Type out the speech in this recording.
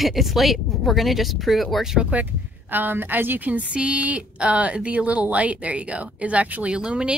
It's late. We're gonna just prove it works real quick. As you can see, the little light, there you go, is actually illuminated.